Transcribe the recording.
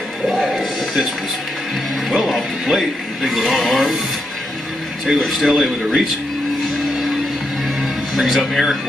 That pitch was well off the plate. Big long arm. Taylor Stelly able to reach. Brings up Eric.